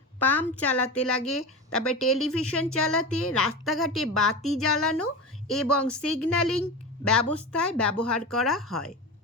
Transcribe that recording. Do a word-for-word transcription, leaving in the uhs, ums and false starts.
Pump চালাতে লাগে, তারপরে টেলিভিশন চালাতে, রাস্তাঘাটে বাতি জ্বালানো এবং সিগন্যালিং ব্যবস্থায় ব্যবহার করা হয়।